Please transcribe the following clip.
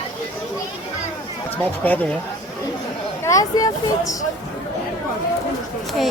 It's much better, yeah? Gracias, Fitch.